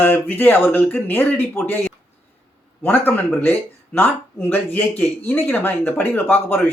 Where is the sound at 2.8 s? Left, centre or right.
Left.